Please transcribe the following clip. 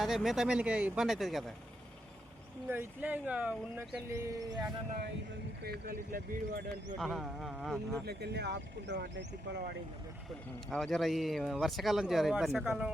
అదే మేత మేనకి ఇబ్బంది అవుతుంది కదా. ఇంకా ఇట్లే ఇంకా ఉన్నకెళ్ళి ఏమన్నా 20-30 ఎకరాలు ఇట్లా బీడు వాడడానికి ముందుట్లకెళ్ళి ఆపుకుంటాం. అట్లే తిప్పల వాడి ఇంకా పెట్టుకొని. జర ఈ వర్షాకాలం జర ఇబ్బంది. వర్షాకాలం.